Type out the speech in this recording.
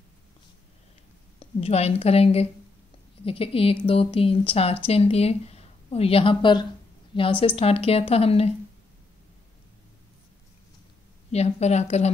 Join करेंगे। देखिए 1 2 3 4 chain लिए और यहाँ से स्टार्ट किया था हमने, यहाँ पर आकर हम।